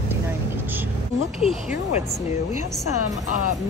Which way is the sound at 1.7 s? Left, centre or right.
Left.